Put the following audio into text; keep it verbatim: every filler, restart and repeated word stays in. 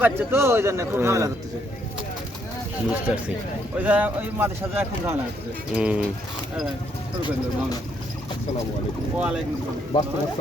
পাচ্ছে তো ওই জন্য খুব ঝামেলা করতেছে। বুঝতে পারছি। ওই যে ওই মাঝে সাঝে খুব ঝামেলা করতেছে। হুম। হ্যাঁ, শুরু করে দিল ঝামেলা। আসসালামু আলাইকুম। ওয়ালাইকুম আসসালাম।